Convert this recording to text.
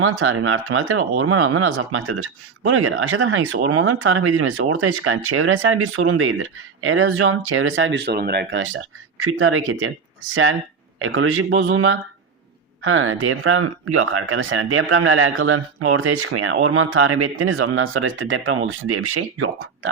Tahribini arttırmakta ve orman alanlarını azaltmaktadır. Buna göre aşağıdan hangisi ormanların tahrip edilmesi ortaya çıkan çevresel bir sorun değildir? Erozyon çevresel bir sorundur arkadaşlar. Kütle hareketi, sel, ekolojik bozulma, deprem yok arkadaşlar. Yani depremle alakalı ortaya çıkmıyor. Yani orman tahrip ettiniz, ondan sonra işte deprem oluştu diye bir şey yok.